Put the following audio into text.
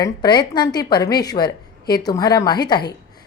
प्रयत्नांती परमेश्वर हे तुम्हाला माहीत आहे.